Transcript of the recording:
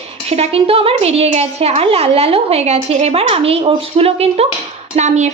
সেটা কিন্তু আমার বেরিয়ে গেছে আর লাল লালও হয়ে গেছে। এবার আমি এই ওটসগুলো কিন্তু নামিয়ে।